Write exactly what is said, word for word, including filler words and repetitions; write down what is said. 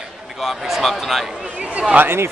I'm gonna go out and pick some up tonight. Uh, any